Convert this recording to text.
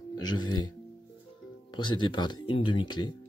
Je vais procéder par une demi-clé.